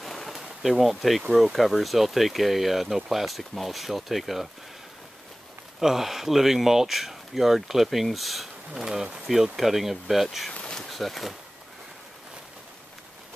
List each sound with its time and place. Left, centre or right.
0.0 s speech: centre
5.8 s speech: centre
8.8 s speech: centre
10.7 s bee: centre